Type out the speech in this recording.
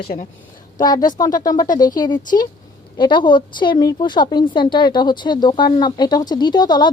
তো address contact নাম্বারটা দেখিয়ে দিচ্ছি। এটা হচ্ছে মিরপুর শপিং সেন্টার, এটা হচ্ছে দোকান, এটা হচ্ছে দ্বিতীয় তলা।